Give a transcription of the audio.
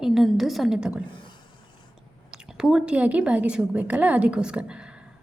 ಇನ್ನೊಂದು ಸೊನ್ನೆ ತಗೊಳ್ಳಿ. ಪೂರ್ತಿಯಾಗಿ ಭಾಗಿಸಿ ಹೋಗಬೇಕಲ್ಲ, ಅದಕ್ಕೋಸ್ಕರ.